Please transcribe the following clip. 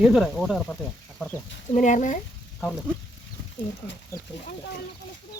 ఏరుకోరా, ఒకటి పడతాయా పడతాయా? చిన్న యారనా? కవర్లు.